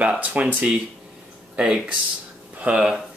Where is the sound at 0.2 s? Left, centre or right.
Right.